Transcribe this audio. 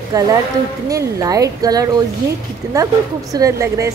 Colour तो इतने light colour और ये कितना कोई खूबसूरत लग रहा है।